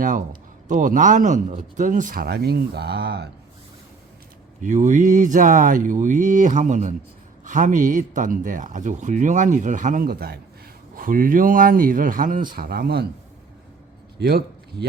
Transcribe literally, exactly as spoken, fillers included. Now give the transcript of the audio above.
또 나는 어떤 사람인가? 유의자 유의하면은 함이 있단데 아주 훌륭한 일을 하는 거다. 훌륭한 일을 하는 사람은 역.